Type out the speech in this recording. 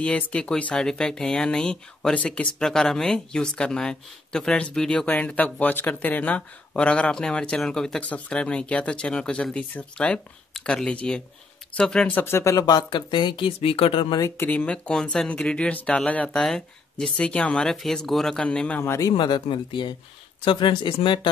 है, इसके कोई साइड इफेक्ट है या नहीं और इसे किस प्रकार हमें यूज़ करना है। तो फ्रेंड्स, वीडियो को एंड तक वॉच करते रहना और अगर आपने हमारे चैनल को अभी तक सब्सक्राइब नहीं किया तो चैनल को जल्दी से सब्सक्राइब कर लीजिए। सो फ्रेंड्स, सबसे पहले बात करते हैं कि इस Vicco turmeric cream में कौन सा इंग्रेडिएंट्स डाला जाता है जिससे कि हमारे फेस गोरा करने में हमारी मदद मिलती है। सो फ्रेंड्स, इसमें